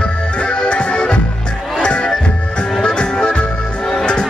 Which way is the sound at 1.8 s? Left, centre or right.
Left.